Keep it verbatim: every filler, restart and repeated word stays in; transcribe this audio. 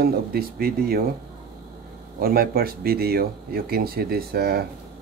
Of this video, on my first video, you can see this uh,